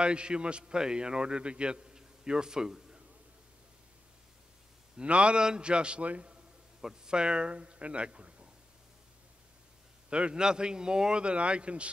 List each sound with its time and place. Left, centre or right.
0.0 s a man's voice: right
2.0 s a sound: centre
4.9 s a man's voice: right
6.8 s speech: centre
10.0 s a man's voice: right